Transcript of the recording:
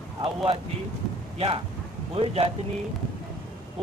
આવવાથી ત્યાં કોઈ જાતની.